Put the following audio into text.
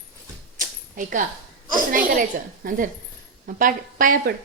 ऐका, तसं नाही करायचं. नंतर पाया पड.